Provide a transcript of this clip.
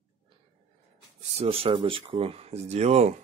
Все, шайбочку сделал.